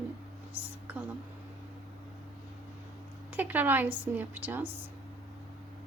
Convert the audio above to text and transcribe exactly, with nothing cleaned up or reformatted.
Sıkalım. Tekrar aynısını yapacağız.